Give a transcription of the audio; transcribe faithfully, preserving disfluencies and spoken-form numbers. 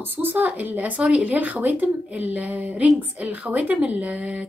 المقصوصه، ال- sorry، اللي هي الخواتم ال rings، الخواتم.